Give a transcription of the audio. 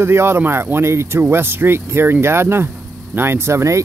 To the Automart, 182 West Street here in Gardiner, 978.